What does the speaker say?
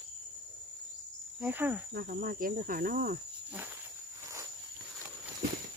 ไปค่ะ มาค่ะมาเก็บเลยค่ะเนาะ